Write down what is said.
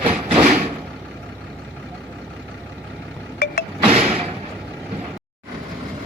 (no speech)